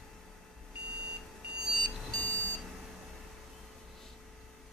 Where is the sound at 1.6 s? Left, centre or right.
Centre.